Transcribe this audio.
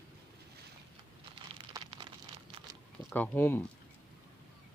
แล้วก็หุ้ม